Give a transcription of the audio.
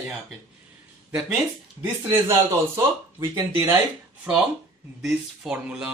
यहाँ पे। That means this result also we can derive from this formula.